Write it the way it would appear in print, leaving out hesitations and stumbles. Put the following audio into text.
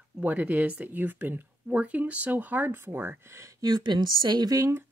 what it is that you've been working so hard for. You've been saving.